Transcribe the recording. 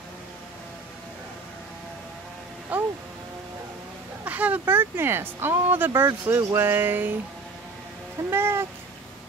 Oh, I have a bird nest. Oh, the bird flew away. Come back.